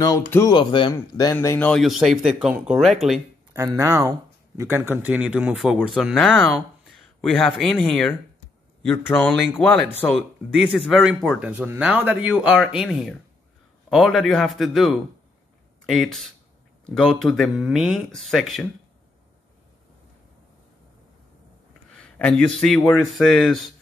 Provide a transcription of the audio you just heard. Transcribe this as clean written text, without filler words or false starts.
Know two of them, then they know you saved it correctly, and now you can continue to move forward. So now we have in here your TronLink wallet. So this is very important. So now that you are in here, all that you have to do is go to the Me section, and you see where it says